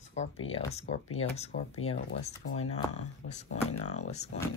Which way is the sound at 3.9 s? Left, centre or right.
Left.